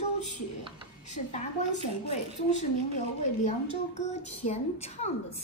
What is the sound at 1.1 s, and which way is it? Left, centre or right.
A woman's voice, centre.